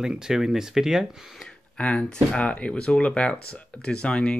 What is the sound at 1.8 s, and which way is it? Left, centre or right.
Speech, centre.